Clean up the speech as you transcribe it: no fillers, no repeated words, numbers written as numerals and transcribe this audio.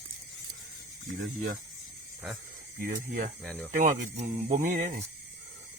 ปีละเทีย ฮะ ปีละเทีย แม่นอยู่ จังหวะกินบ่มีเนี่ยนี่